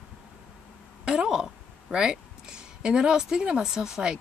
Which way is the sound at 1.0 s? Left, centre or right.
Centre.